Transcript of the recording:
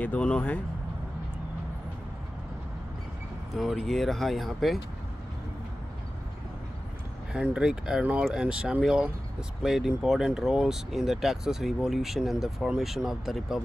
ये दोनों हैं। और ये रहा यहाँ पे Hendrick Arnold and Samuel played important roles in the Texas Revolution and the formation of the Republic.